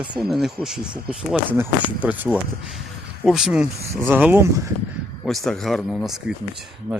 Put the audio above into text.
Телефони не хочуть фокусуватися, не хочуть працювати. В общем, загалом, ось так гарно у нас квітнуть наші.